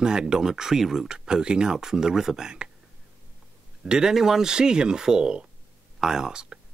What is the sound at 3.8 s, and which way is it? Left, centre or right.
Speech, centre.